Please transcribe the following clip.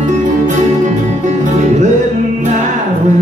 Late at night.